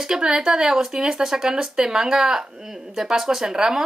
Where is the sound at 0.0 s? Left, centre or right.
Centre.